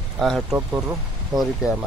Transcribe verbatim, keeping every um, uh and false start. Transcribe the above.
आ है टोपर સો રૂપિયામાં.